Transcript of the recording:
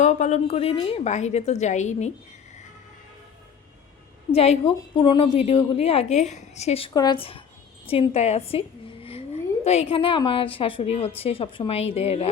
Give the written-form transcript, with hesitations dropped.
পালন করিনি, বাহিরে তো যাইনি। যাই হোক, পুরোনো ভিডিওগুলি আগে শেষ করার চিন্তায় আছি। তো এখানে আমার শাশুড়ি হচ্ছে সবসময় ঈদের